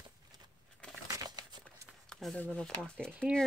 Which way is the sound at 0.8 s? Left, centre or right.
Left.